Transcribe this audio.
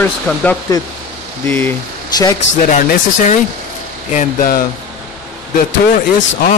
Conducted the checks that are necessary, and the tour is on.